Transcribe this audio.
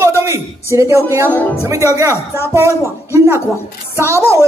倒转去。一个条件。啥物条件？查埔的看，囡仔看，查某的。